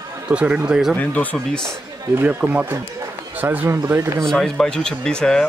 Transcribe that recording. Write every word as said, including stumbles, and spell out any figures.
तो उसका रेट बताइए सर। रेंज दो सौ बीस। ये भी आपको मात्र साइज में बताइए कितने मिलेंगे? साइज बाईस छब्बीस है।